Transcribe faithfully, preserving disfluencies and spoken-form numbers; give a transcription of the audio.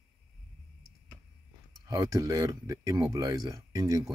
How to learn the immobilizer engine.